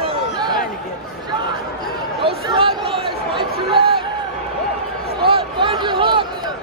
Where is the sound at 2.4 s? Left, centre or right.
Centre.